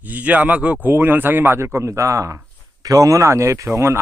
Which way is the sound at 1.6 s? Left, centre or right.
Right.